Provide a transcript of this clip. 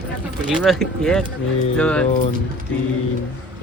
ही बघ, एक, दोन, 2, 3.